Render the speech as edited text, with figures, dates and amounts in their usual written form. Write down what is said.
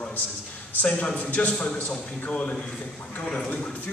Prices. Same time, if you just focus on peak oil and you think, my God, our liquid fuel